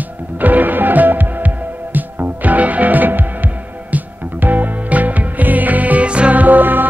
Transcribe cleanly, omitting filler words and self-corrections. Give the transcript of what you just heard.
He's